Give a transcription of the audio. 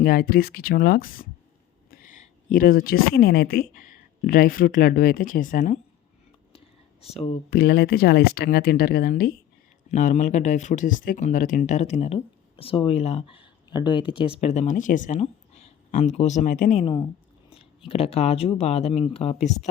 Gayathri's kitchen vlogs. ఈరోజు వచ్చేసి నేనైతే డ్రై ఫ్రూట్ లడ్డు అయితే చేశాను. సో పిల్లలైతే చాలా ఇష్టంగా తింటారు కదండి. నార్మల్గా డ్రై ఫ్రూట్స్ ఇస్తే కొందరు తింటారు, తినరు. సో ఇలా లడ్డు అయితే చేసి పెడదామని చేశాను. అందుకోసం అయితే నేను ఇక్కడ కాజు, బాదం ఇంకా పిస్తా.